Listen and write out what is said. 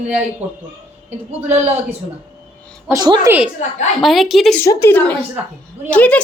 করতো, কিন্তু পুতুলের লগে কিছু না। সত্যি? মানে কি দেখছি সত্যি তুমি? কি দেখছো?